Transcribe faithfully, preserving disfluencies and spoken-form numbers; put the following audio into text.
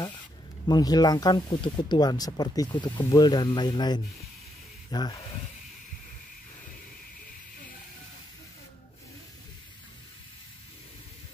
Menghilangkan kutu-kutuan seperti kutu kebul dan lain-lain ya.